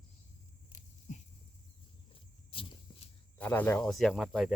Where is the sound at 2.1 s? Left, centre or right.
Centre.